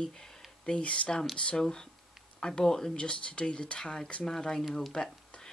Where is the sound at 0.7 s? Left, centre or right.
Left.